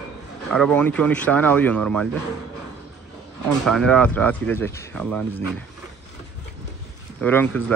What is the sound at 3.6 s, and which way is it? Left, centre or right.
Speech, centre.